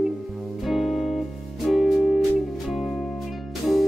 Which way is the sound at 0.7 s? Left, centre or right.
Centre.